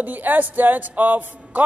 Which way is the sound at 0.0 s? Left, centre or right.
Right.